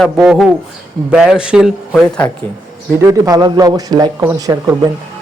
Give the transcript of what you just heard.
বহু ব্যয়শীল হয়ে থাকে। ভিডিওটি ভালো লাগলে অবশ্যই like, comment, share করবেন।